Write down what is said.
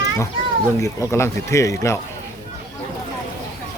เนาะเรื่องอีกเรากำลังสิเทอีกแล้ว